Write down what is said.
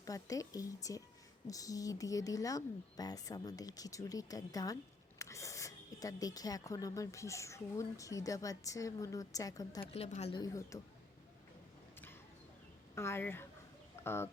পাতে এই যে ঘি দিয়ে দিলাম, ব্যাস আমাদের খিচুড়িটা ডান। এটা দেখে এখন আমার ভীষণ খিদে পাচ্ছে, মনে হচ্ছে এখন থাকলে ভালোই হতো। আর।